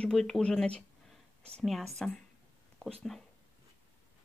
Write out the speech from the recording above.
Будет ужинать с мясом. Вкусно.